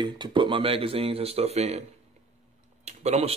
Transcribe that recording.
to put my magazines and stuff in. But I'm gonna